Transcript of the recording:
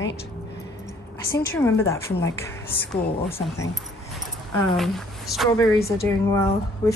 I seem to remember that from like school or something. Strawberries are doing well. We've